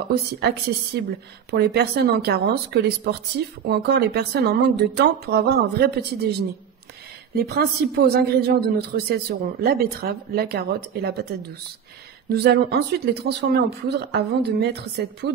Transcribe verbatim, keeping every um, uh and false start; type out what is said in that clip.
Aussi accessible pour les personnes en carence que les sportifs ou encore les personnes en manque de temps pour avoir un vrai petit déjeuner. Les principaux ingrédients de notre recette seront la betterave, la carotte et la patate douce. Nous allons ensuite les transformer en poudre avant de mettre cette poudre.